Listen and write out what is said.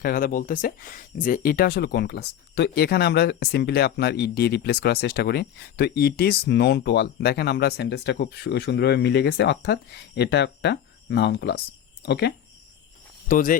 কথা বলতেছে যে এটা আসলে কোন ক্লাস। তো এখানে আমরা সিম্পলি আপনার ইট দিয়ে রিপ্লেস করার চেষ্টা করি। তো "It is known to all." দেখেন, আমরা সেন্টেন্সটা খুব সুন্দরভাবে মিলে গেছে, অর্থাৎ এটা একটা নাউন ক্লজ। ওকে, তো যে।